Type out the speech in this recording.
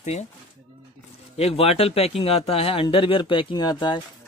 हैं। एक water packing आता है, अंडरवियर पैकिंग आता है।